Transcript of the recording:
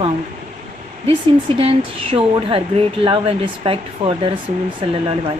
Found. This incident showed her great love and respect for the Rasul.